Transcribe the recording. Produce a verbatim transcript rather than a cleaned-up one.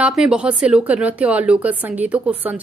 आप में बहुत से लोक नृत्य और लोक संगीतों को।